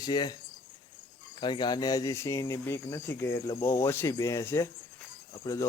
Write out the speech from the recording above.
છે, કારણ કે આને હજી સિંહની બીક નથી ગઈ એટલે બહુ ઓછી બે છે. આપણે જો.